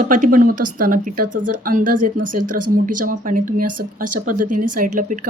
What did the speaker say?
चपाती बनवत असताना पिठाचा जर अंदाज येत नसेल तर असं मुठीच्या मापाने तुम्ही असं अशा पद्धतीने साईडला पीठ.